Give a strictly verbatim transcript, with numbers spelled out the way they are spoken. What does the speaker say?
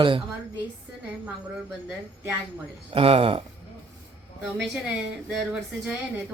અમારું દેશ છે ને માંગરોળ બંદર, ત્યાં જ મળે છે. હા. તો અમે છે ને દર વર્ષે જઈએ ને તો.